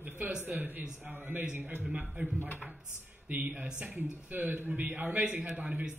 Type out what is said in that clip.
The first third is our amazing open mic acts. The second third will be our amazing headliner, who is